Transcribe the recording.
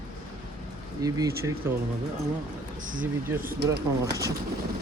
İyi bir içerik de olmadı ama sizi videosuz bırakmamak için.